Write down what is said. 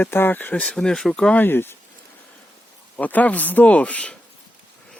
Так, щось вони шукають. Отак вздовж.